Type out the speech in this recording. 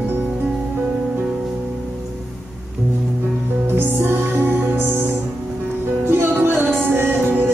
Quizás yo pueda ser.